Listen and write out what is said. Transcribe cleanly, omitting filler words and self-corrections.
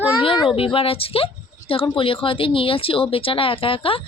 Polio রবিবার আজকে, তো এখন পোলিও খাওয়াতে নিয়ে যাচ্ছি। ও বেচারা একা একা।